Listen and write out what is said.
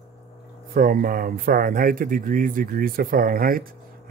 from Fahrenheit to degrees, degrees to Fahrenheit.